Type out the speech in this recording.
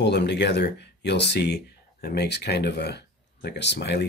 Pull them together, you'll see it makes kind of a like a smiley